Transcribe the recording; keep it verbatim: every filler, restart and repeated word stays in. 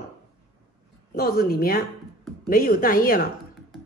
鏊子里面没有蛋液了。